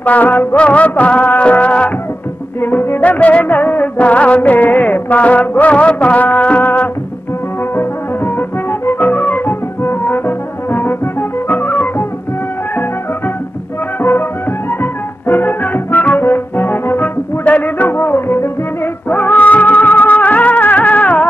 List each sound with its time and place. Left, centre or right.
0.0 s music: left
2.6 s music: left
3.0 s music: left
8.4 s flute: left
14.8 s music: left